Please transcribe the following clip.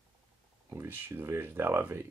O vestido verde dela veio.